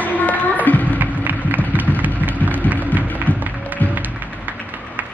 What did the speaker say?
します。